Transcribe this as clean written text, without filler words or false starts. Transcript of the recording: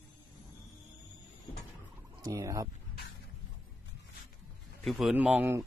นี่นะครับ ผิวเผินมอง